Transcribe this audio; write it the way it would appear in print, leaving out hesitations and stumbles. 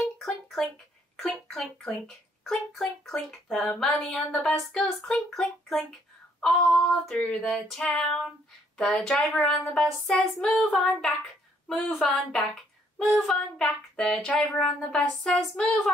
Clink, clink, clink, clink, clink, clink, clink, clink, clink. The money on the bus goes clink, clink, clink, all through the town. The driver on the bus says, move on back, move on back, move on back. The driver on the bus says, move